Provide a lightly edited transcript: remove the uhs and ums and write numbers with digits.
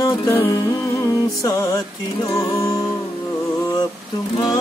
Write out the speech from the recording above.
तन साथियों, अब तुम्हारा।